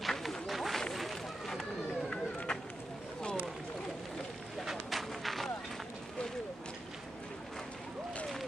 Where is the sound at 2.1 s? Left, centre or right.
Centre.